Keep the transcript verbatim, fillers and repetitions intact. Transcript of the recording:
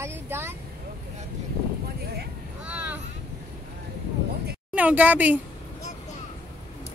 Are you done? No, Gabby.